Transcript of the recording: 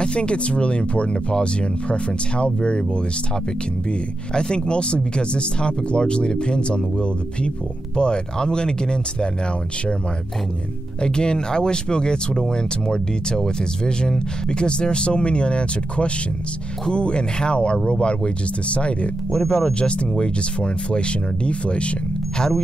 I think it's really important to pause here and preference how variable this topic can be. I think mostly because this topic largely depends on the will of the people. But I'm going to get into that now and share my opinion. Again, I wish Bill Gates would have went into more detail with his vision because there are so many unanswered questions. Who and how are robot wages decided? What about adjusting wages for inflation or deflation? How do we